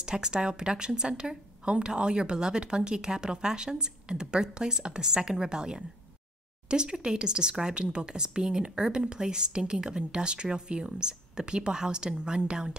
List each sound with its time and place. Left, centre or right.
0.0 s speech: centre